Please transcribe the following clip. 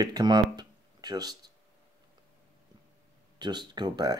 Come up, just go back.